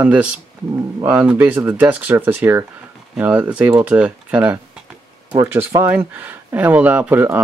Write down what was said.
On the base of the desk surface here, you know, it's able to kind of work just fine. And we'll now put it on.